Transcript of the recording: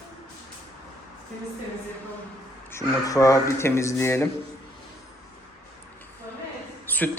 Temiz temiz yapalım. Şu mutfağı bir temizleyelim. Süt.